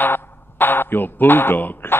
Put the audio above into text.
Your bulldog.